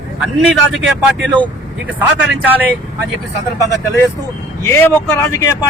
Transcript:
అన్ని రాజకీయ పార్టీలు దీనికి సహకరించాలి అని చెప్పి సందర్భంగా తెలియజేస్తూ, ఏ ఒక్క రాజకీయ పార్టీ.